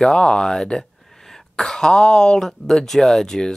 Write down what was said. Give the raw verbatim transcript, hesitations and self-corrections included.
God called the judges.